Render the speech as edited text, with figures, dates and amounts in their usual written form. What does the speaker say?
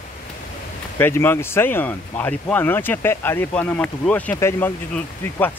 Pé de manga de 100 anos. Mas Aripuanã tinha pé, Aripuanã, Mato Grosso, tinha pé de manga de 400.